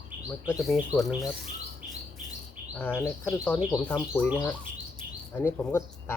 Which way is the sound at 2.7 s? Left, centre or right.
Centre.